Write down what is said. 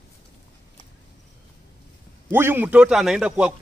Huyu mtoto anaenda kwa.